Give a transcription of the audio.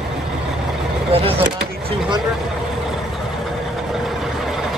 That is a 9200.